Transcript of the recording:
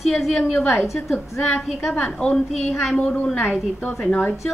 Chia riêng như vậy chứ thực ra khi các bạn ôn thi hai module này thì tôi phải nói trước.